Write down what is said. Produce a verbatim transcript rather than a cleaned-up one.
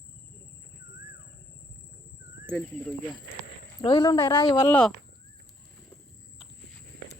వెళ్ళిపోయింది రొయ్య. రొయ్యలు ఉన్నాయి రా ఈ వల్ల.